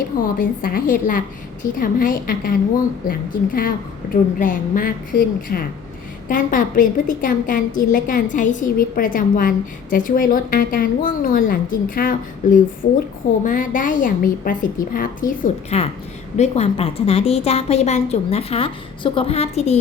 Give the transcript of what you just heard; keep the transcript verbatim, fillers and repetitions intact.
พอเป็นสาเหตุหลักที่ทำให้อาการง่วงหลังกินข้าวรุนแรงมากขึ้นค่ะ การปรับเปลี่ยนพฤติกรรมการกินและการใช้ชีวิตประจำวัน จะช่วยลดอาการง่วงนอนหลังกินข้าว หรือฟู้ดโคม่าได้อย่างมีประสิทธิภาพที่สุดค่ะ ด้วยความปรารถนาดีจากพยาบาลจุ๋มนะคะ สุขภาพที่ดี